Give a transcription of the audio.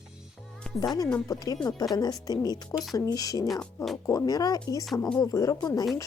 Далі нам потрібно перенести мітку суміщення коміра і самого виробу на іншу.